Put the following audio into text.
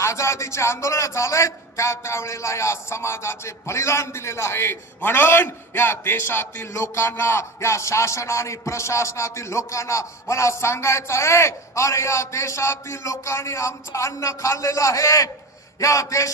आझादीचे आंदोलन झालेत, त्या त्यावेळेला या समाजाचे बलिदान दिलेलं आहे. म्हणून या देशातील लोकांना, या शासन आणि प्रशासनातील लोकांना मला सांगायचं आहे, अरे या देशातील लोकांनी आमचं अन्न खाल्लेलं आहे. या देश.